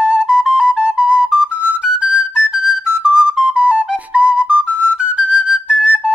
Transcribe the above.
(no speech)